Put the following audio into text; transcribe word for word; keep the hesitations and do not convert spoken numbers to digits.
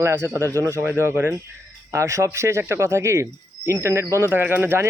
আছে, তাদের জন্য সবাই দোয়া করেন। আর সবশেষ একটা কথা কি, ইন্টারনেট বন্ধ থাকার কারণে জানি।